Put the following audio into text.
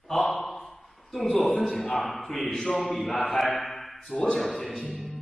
好，动作分解二，注意双臂拉开，左脚先行。